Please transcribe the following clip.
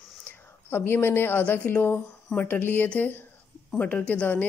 अब ये मैंने आधा किलो मटर लिए थे, मटर के दाने।